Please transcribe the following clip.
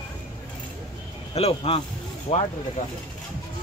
Hello, हां, वाट रे ताका.